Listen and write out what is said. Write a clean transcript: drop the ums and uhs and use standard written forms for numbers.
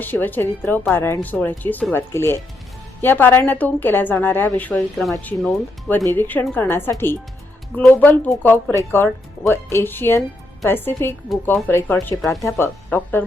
शिवचरित्र पारायण सोहळ्याची सुरुवात केली आहे. या पारायणातून केल्या जाणाऱ्या विश्वविक्रमाची नोंद व निरीक्षण करण्यासाठी global book of record व Asian Pacific book of रेकॉर्डचे प्राध्यापक डॉक्टर.